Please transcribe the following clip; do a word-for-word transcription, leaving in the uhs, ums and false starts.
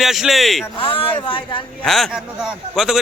আসলে? হ্যাঁ, কত করে?